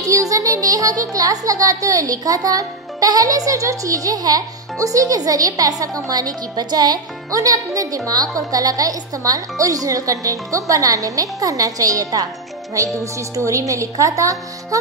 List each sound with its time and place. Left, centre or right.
0.0 s speech: right
7.3 s a woman's voice: right